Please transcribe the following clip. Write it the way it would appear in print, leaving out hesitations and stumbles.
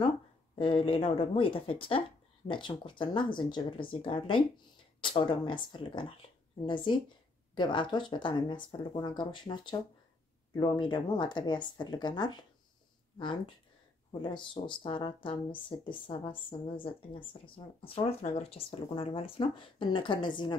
ነው። ሌላው ደግሞ የተፈጨ ነጭ ሽንኩርትና ዝንጅብል እዚህ ጋር አለኝ። ጨው ደግሞ ያስፈልገናል። እነዚህ ግብአቶች በጣም የሚያስፈልጉ ነገሮች ናቸው። ሎሚ ደግሞ ማጠቢያ ያስፈልገናል። 1፣ 2፣ 3፣ 4፣ 5፣ 6፣ 7፣ 8፣ 9፣ 10፣ 12 ነገሮች ያስፈልጉናል ማለት ነው። ከነዚህ።